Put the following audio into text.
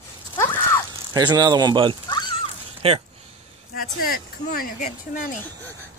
Here's another one, bud. Here. That's it. Come on, you're getting too many.